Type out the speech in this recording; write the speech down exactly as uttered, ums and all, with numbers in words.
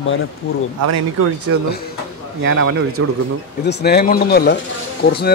മനഃപൂർവ്വം അവൻ എനിക്ക് ഒഴിച്ചു തന്നു, ഞാൻ അവനെ ഒഴിച്ചു കൊടുക്കുന്നു. ഇത് സ്നേഹം കൊണ്ടൊന്നുമല്ല, കുറച്ച് നേരം.